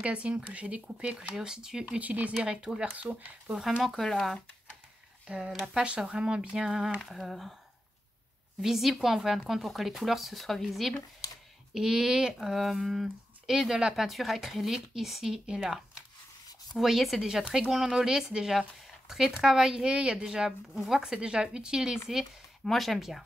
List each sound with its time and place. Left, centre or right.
0.0 s speech: right
1.1 s speech: centre
2.0 s speech: right
2.3 s speech: centre
2.9 s speech: right
3.8 s speech: centre
5.7 s speech: centre
8.5 s speech: centre
21.0 s speech: centre
22.7 s speech: centre